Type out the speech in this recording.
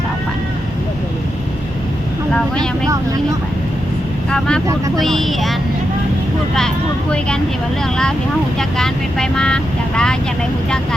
สาวขวัญ เราก็ยังไม่เคยได้ไป ก็มาพูดคุย พูดคุยกันที่ว่าเรื่องราวที่เฮาฮู้จักกันเป็นไปมาจั่งใด จั่งได้ฮู้จักก